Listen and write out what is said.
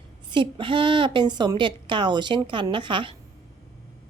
15เป็นสมเด็จเก่าเช่นกันนะคะ